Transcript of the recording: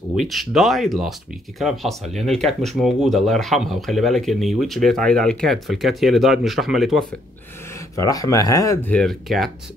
Which died last week. الكلام حصل لأن ال cat مش موجودة، الله يرحمها، وخلي بالك ان which ديت عايدة على ال cat، فال cat هي اللي died مش رحمه اللي توفت. فرحمه had her cat.